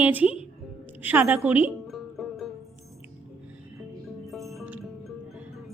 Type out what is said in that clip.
নিয়েছি সাদা কড়ি।